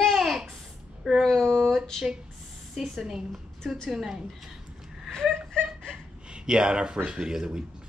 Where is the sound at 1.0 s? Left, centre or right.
Centre.